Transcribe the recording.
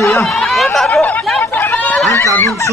A. An tlan hun.